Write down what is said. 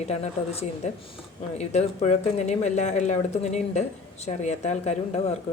വേണ്ടിയിട്ടാണ് കേട്ടോ അത് ചെയ്യുന്നത്. ഇത് ഇപ്പോഴൊക്കെ ഇങ്ങനെയും എല്ലായിടത്തും ഇങ്ങനെയുണ്ട്. പക്ഷെ അറിയാത്ത ആൾക്കാരും ഉണ്ടാവും. അവർക്ക്.